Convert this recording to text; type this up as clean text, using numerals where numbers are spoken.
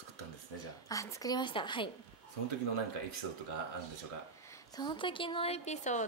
作ったんですね、じゃあ。あ、作りました。はい。その時の何かエピソードとかあるんでしょうか。その時のエピソー